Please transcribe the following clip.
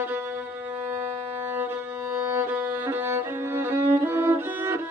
(no speech)